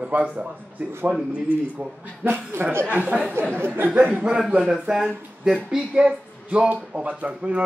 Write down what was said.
The pastor. Say, kwani mnini iko? It's very important to understand the biggest job of a transformational.